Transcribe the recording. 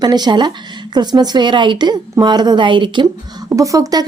വിൽപ്പനശാല Christmas fair ആയിട്ട് മാറുന്നതായിരിക്കും. ഉപഭോക്താക്കൾ.